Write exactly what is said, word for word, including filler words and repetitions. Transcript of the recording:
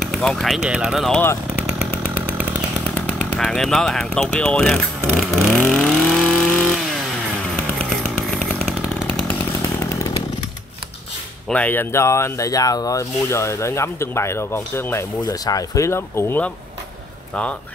Con khẩy nhẹ là nó nổ thôi. Hàng em nó là hàng Tokyo nha. Con này dành cho anh đại gia thôi, mua rồi để ngắm trưng bày rồi, còn cái con này mua về xài phí lắm, uổng lắm. Đó.